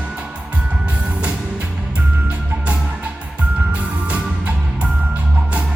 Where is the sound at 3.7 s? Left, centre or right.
Right.